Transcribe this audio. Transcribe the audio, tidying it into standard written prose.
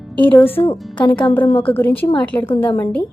ఈరోజు కనకాంబరం మొక్క గురించి మాట్లాడుకుందామండి.